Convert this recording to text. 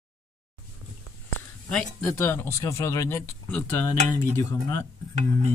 Hei, dette er Oskar fra Droidnytt. Dette er videokamera med